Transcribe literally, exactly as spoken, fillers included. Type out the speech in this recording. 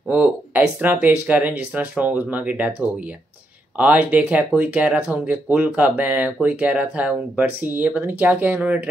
वो इस तरह पेश कर रहे हैं जिस तरह स्ट्रॉन्ग उज़्मा की डेथ हो गई है। आज देखा है, कोई कह रहा था उनके कुल कब हैं, कोई कह रहा था उन बरसी, ये पता नहीं क्या क्या इन्होंने।